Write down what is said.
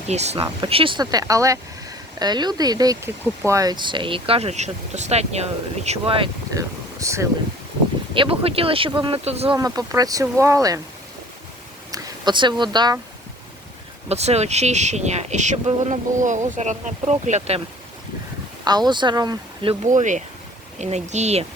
Дійсно почистити, але люди деякі купаються і кажуть, що достатньо відчувають сили. Я би хотіла, щоб ми тут з вами попрацювали, бо це вода, бо це очищення, і щоб воно було озеро не проклятим, а озером любові і надії.